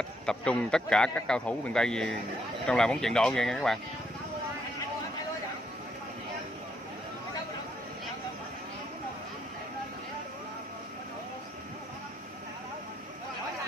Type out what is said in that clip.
Tập trung tất cả các cao thủ miền Tây trong làng bóng chuyền độ nha các bạn.